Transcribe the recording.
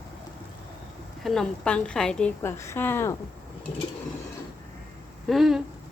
ขนมปังขายดีกว่าข้าว